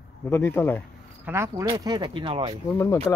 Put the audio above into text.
แล้วต้นนี้ต้นอะไร คณะปูเล่เท่แต่กินอร่อย มันเหมือนกับ